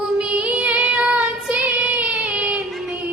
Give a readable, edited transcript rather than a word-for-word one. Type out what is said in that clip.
ঘুমিয়ে আছেন।